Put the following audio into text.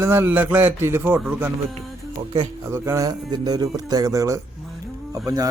നല്ല ക്ലാരിറ്റിയിൽ ഫോട്ടോ എടുക്കാനും പറ്റും. ഓക്കെ, അതൊക്കെയാണ് ഇതിന്റെ ഒരു പ്രത്യേകതകൾ. അപ്പം ഞാൻ.